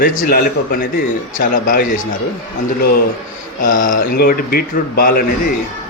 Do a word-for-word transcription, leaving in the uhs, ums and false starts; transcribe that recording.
Veg lollipop అనేది చాలా బాగా చేసినారు. అందులో ఇంకొకటి బీట్రూట్ బాల్ అనేది.